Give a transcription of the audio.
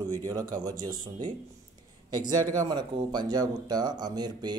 వీడియోలో కవర్ చేస్తుంది. ఎగ్జాక్ట్గా మనకు పంజాగుట్ట, అమీర్పేట్.